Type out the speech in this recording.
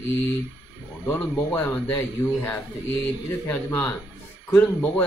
Eat. 뭐, 너는 먹어야만 돼. You have to eat. 이렇게 하지만 그는 먹어야